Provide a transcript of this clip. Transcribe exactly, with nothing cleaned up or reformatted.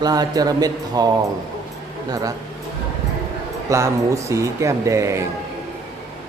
ปลาจระเม็ดทอง น่ารัก ปลาหมูสีแก้มแดง